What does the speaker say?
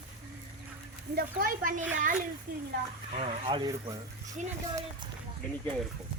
இந்த கோழி பண்ணையில் ஆள் இருக்குங்களா? ஆ, ஆள் இருப்போம். தினந்தோறும்? தினைக்கும் இருப்போம்.